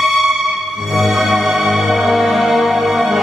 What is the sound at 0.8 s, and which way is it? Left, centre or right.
Music, centre.